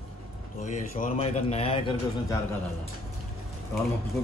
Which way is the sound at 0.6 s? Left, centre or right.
Left.